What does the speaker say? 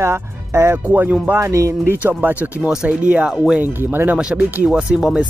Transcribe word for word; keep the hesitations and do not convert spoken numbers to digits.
Eh, kuwa nyumbani ndicho ambacho kimewasaidia wengi. Maneno ya mashabiki wa Simba wame